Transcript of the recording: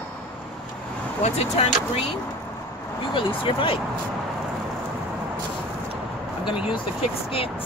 Once it turns green, you release your bike. I'm going to use the kickstand.